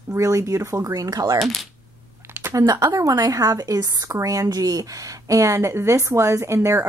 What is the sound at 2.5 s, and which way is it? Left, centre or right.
A woman's voice, right.